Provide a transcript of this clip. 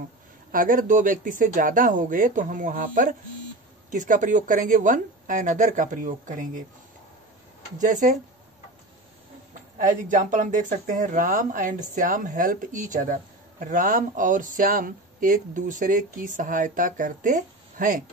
अगर दो व्यक्ति से ज़्यादा हो गए तो हम वहां पर किसका प्रयोग करेंगे? वन अनदर का प्रयोग करेंगे। जैसे एज एग्जाम्पल हम देख सकते हैं, Ram and Shyam help each other. Ram और श्याम एक दूसरे की सहायता करते हैं।